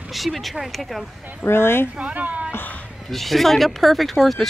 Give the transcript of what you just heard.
She would try and kick him. Really? She's like a perfect horse, but